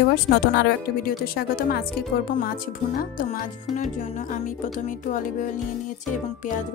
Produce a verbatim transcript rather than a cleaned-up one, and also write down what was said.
Viewers, নতুন আরও একটা ভিডিওতে স্বাগতম। আজকে করব মাছ ভুনা। তো মাছ ভুনার জন্য আমি প্রথমে একটু অলিভ অয়েল নিয়ে নিয়েছি এবং পেঁয়াজ।